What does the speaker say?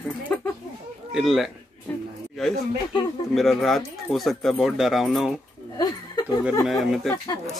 इल्ले गाइस, तो मेरा रात हो सकता है बहुत डरावना हो, तो अगर मैं मतलब।